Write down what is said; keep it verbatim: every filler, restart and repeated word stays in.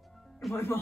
My mom.